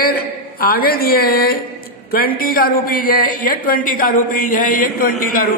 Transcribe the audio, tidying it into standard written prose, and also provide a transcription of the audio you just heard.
आगे दिए हैं 20 का रुपीज है, ये 20 का रुपीज है, ये 20 का।